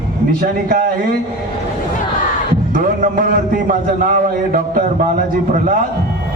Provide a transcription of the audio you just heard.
निशाणी काय आहे? 2 नंबरवरती माझं नाव आहे डॉक्टर बालाजी प्रल्हाद.